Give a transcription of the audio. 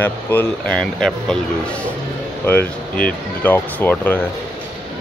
Apple and Apple juice और ये detox water है।